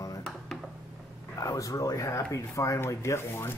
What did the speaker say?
On it. I was really happy to finally get one.